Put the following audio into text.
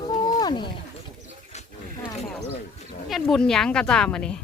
โอ้ นี่ มาแล้ว เฮ็ดบุญหยังกะจ้ามื้อนี้